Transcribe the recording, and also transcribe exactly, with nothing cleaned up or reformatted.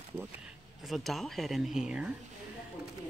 Look, there's a doll head in here.